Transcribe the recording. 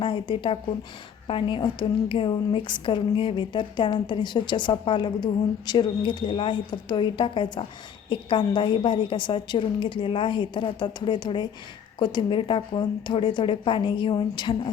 आहे ते टाकून पाणी ओतून घेऊन मिक्स करून घ्यावे. तर त्यानंतर स्वच्छ असा पालक धुवून चिरून घेतलेला आहे, तर तोही टाकायचा. एक कांदाही बारीक असा चिरून घेतलेला आहे. तर आता थोडे थोडे कोथिंबीर टाकून थोडे थोडे पाणी घेऊन छान.